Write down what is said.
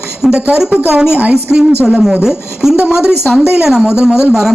இந்த கருப்பு கவுனி ஐஸ்கிரீம்னு சொல்லும் போது இந்த மாதிரி சந்தையில நான் முதல் முதல் வர.